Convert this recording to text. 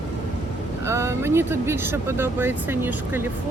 Мені тут більше подобається, ніж в Каліфорнії.